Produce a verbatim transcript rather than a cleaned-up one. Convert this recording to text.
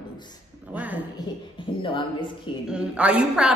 Loose. Why? No, I'm just kidding. Mm. Are you proud?